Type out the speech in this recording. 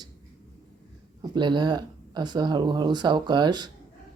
आपल्याला असं हळूहळू सावकाश.